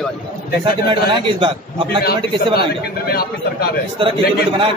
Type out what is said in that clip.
कैसा कैबिनेट बनाएंगे इस बार? अपना कैबिनेट कैसे बनाएंगे? केंद्र में आपकी सरकार है, इस तरह की कैबिनेट बनाएंगे।